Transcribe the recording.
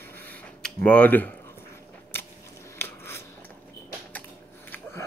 Mud.